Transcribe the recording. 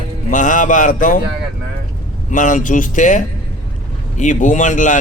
మహాభారతం మనం చూస్తే ఈ భూమండలాన్ని.